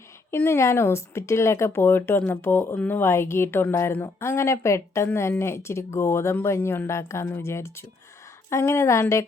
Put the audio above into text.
ഇന്ന് ഞാൻ ഹോസ്പിറ്റലിലൊക്കെ പോയിട്ട് വന്നപ്പോൾ ഒന്ന് വൈകിട്ടുണ്ടായിരുന്നു. അങ്ങനെ പെട്ടെന്ന് തന്നെ ഇച്ചിരി ഗോതമ്പ് കഞ്ഞി ഉണ്ടാക്കാമെന്ന് വിചാരിച്ചു. അങ്ങനെ ദാണ്ടെ.